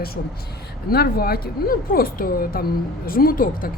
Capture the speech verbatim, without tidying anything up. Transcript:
Що нарвати, ну, просто там жмуток.